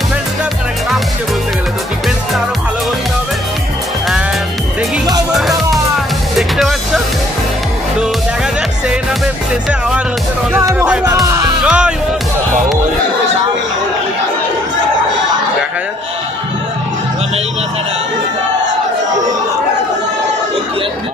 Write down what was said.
ডিফেন্সটা মানে কাঁপছে বলতে গেলে, তো ডিফেন্সটা আরো ভালো করতে হবে। দেখি দেখতে পাচ্ছ তো, দেখা যাক সেকেন্ড হাফের শেষে আবার হচ্ছে। জয়। দেখা যাক।